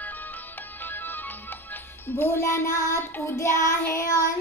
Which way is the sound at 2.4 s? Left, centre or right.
Left.